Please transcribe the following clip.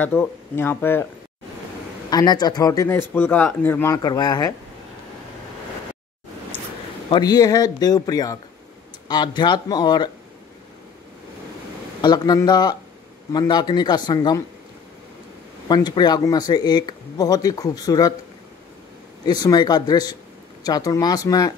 तो यहाँ पे NH authority ने इस पुल का निर्माण करवाया है। और ये है देवप्रयाग, आध्यात्म और अलकनंदा मंदाकिनी का संगम, पंचप्रयागों में से एक बहुत ही खूबसूरत इस समय का दृश्य। चातुर्मास में।